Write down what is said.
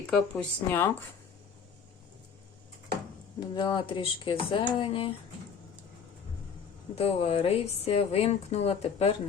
Капусняк. Додала трішки зелені, доварився, вимкнула, тепер.